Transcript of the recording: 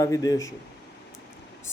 દેશે.